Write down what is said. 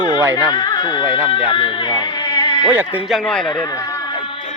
ไว้นำ ชูไว้นำแบบนี้พี่น้อง โอ้ย อยากตึงจักหน่อยแล้วเด้นี่